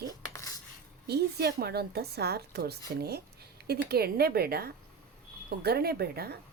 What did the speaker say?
ಈಸಿಯಾಗಿ ಮಾಡುವಂಥ ಸಾರು ತೋರಿಸ್ತೀನಿ. ಇದಕ್ಕೆ ಎಣ್ಣೆ ಬೇಡ, ಒಗ್ಗರಣೆ ಬೇಡ.